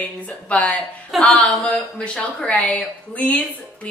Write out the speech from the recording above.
But Michelle Correa, please, please.